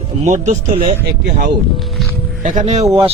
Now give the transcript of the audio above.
মধ্যস্থলে একটি হাওর, এখানে।